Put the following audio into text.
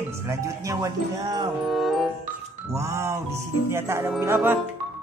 Selanjutnya wadidaw. Wow, di sini ternyata ada mobil apa?